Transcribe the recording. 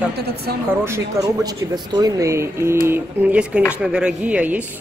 Вот этот самый Хорошие коробочки, достойные. И есть, конечно, дорогие, а есть.